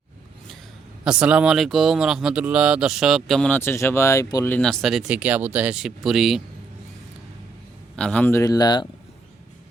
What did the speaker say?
আসসালামু আলাইকুম রহমতুল্লাহ। দর্শক, কেমন আছেন সবাই? পল্লী নার্সারি থেকে আবু তাহের শিবপুরি। আলহামদুলিল্লাহ।